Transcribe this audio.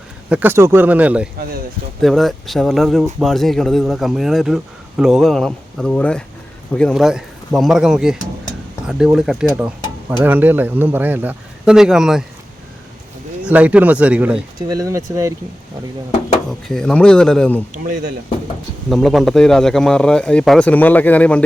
ഇതൊക്കെ സ്റ്റോക്ക് വരുന്നത് തന്നെയല്ലേ? അതെ, സ്റ്റോക്ക്. ഇത് ഇവിടെ ഷെവർലെ ഒരു ബാഡ്ജിങ് ഒക്കെ ഉണ്ട്. ഇവിടെ കമ്പനിയുടെ ഒരു ലോഗോ കാണാം. അതുപോലെ നോക്കി, നമ്മുടെ ബമ്പറൊക്കെ നോക്കി, അടിപൊളി കട്ടിയാട്ടോ. പഴയ വണ്ടിയല്ലേ, ഒന്നും പറയാനില്ല. ഇതെന്താ ഈ കാണുന്നത്? ലൈറ്റ് വരും വെച്ചതായിരിക്കും അല്ലേ? ലൈറ്റ് വല്ലതും വെച്ചതായിരിക്കും, അറിയില്ല. ഓക്കെ, നമ്മൾ ചെയ്തല്ലേ ഒന്നും? നമ്മൾ ചെയ്തല്ല. നമ്മൾ പണ്ടത്തെ ഈ രാജാക്കന്മാരുടെ ഈ പഴയ സിനിമകളിലൊക്കെ ഞാൻ ഈ വണ്ടി.